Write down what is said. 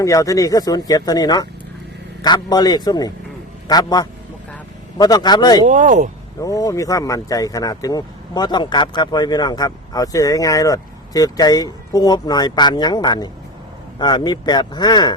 เดียวเท่านี้คือ07เท่านี้เนาะกลับบ่เลขซุ่มนี่กลับบ่ บ่กลับ บ่ต้องกลับเลย โอ้ โอ้มีความมั่นใจขนาดถึงบ่ต้องกลับครับพ่อพี่น้องครับ เอาชื่อง่ายๆรถถือใจผู้งบหน่อยปานหยังบานนี่มี85